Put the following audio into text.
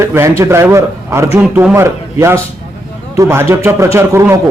व्हॅनचे driver Arjun Tomar यास तू भाजपचा प्रचार करू नको.